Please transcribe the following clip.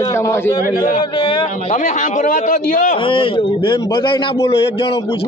તમે સાંભળવા તો દ્યો. બેન બધાય ના બોલો, એક જણો પૂછો.